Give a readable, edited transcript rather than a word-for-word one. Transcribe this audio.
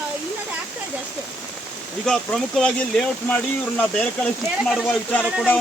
ಹಿನ್ನಡೆ ಆಗ್ತಾ ಇದೆ ಅಷ್ಟೇ. ಈಗ ಪ್ರಮುಖವಾಗಿ ಲೇಔಟ್ ಮಾಡಿ ಇವ್ರನ್ನ ಬೇರೆ ಕಡೆ ಶಿಫ್ಟ್ ಮಾಡುವ ವಿಚಾರ ಕೂಡ.